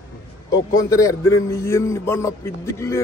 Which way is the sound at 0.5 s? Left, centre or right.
Centre.